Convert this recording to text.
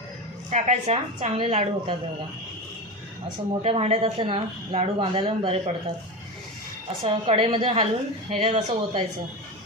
टाकायचा, चांगले लाडू होतात बघा. असं मोठ्या भांड्यात असलं ना लाडू बांधायला पण बरे पडतात. असं कढईमधून हलवून ह्याच्यात असं ओतायचं.